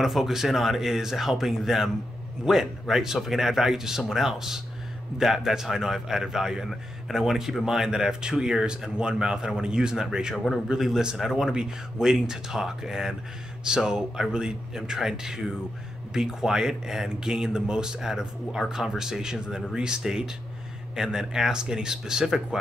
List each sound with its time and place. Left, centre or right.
0.0 s speech: centre